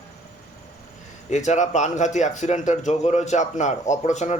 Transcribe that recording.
এছাড়া প্রাণঘাতী অ্যাক্সিডেন্টের যোগও রয়েছে আপনার, অপারেশনের।